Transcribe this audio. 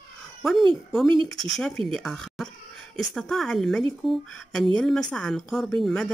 ومن اكتشاف لآخر استطاع الملك أن يلمس عن قرب مدى.